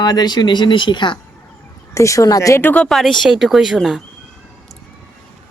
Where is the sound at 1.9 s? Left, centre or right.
Left.